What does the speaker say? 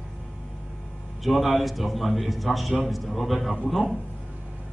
Journalist of Manyu extraction, Mr. Robert Abuno.